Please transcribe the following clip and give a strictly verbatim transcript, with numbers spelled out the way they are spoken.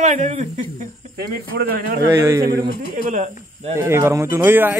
এই গরম হইতো ওই।